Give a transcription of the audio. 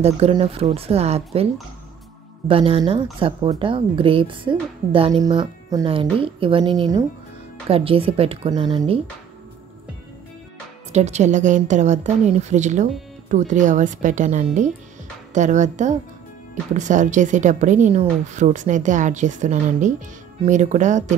దగ్గరున్న fruits Apple, banana, సపోటా, grapes, దానిమ్మ ఉన్నాయండి. ఇవన్నీ నేను కట్ చేసి పెట్టుకున్నానండి. కస్టర్డ్ చల్లగా అయిన తర్వాత నేను ఫ్రిడ్జ్లో 2-3 అవర్స్ పెట్టానండి. తర్వాత ఇప్పుడు సర్వ్ చేసేటప్పుడే నేను ఫ్రూట్స్ని అయితే యాడ్ చేస్తున్నానండి. మీరు కూడా.